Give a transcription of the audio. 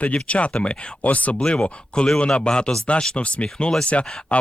та дівчатами, особливо коли вона багатозначно всміхнулася, а